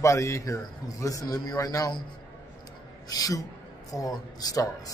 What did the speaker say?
Everybody in here who's listening to me right now, shoot for the stars.